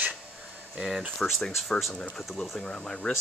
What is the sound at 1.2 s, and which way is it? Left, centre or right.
Speech, centre.